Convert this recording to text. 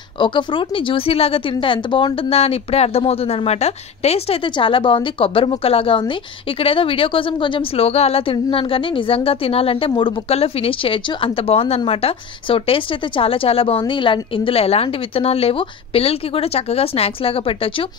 ఒక ఫ్రూట్ని జ్యూసీ లాగా తింటే ఎంత బాగుంటుందా అని ఇప్పుడే అర్థమవుతుంది అనమాట. టేస్ట్ అయితే చాలా బాగుంది, కొబ్బరి ముక్కలాగా ఉంది. ఇక్కడ ఏదో వీడియో కోసం కొంచెం స్లోగా అలా తింటున్నాను, కానీ నిజంగా తినాలంటే 3 ముక్కల్లో ఫినిష్ చేయొచ్చు, అంత బాగుందన్నమాట. సో టేస్ట్ అయితే చాలా చాలా బాగుంది. ఇలా ఇందులో ఎలాంటి విత్తనాలు లేవు. పిల్లలకి కూడా చక్కగా స్నాక్స్ లాగా పెట్టొచ్చు.